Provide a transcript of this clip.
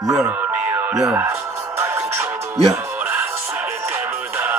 Yeah. Yeah. Yeah.